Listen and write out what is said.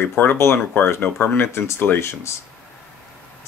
Portable and requires no permanent installations.